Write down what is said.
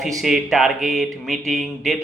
অফিসে target, meeting, deadline.